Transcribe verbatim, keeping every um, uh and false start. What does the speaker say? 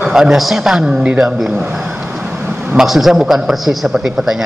Ada setan di dalam dirimu. Maksud saya bukan persis seperti pertanyaan.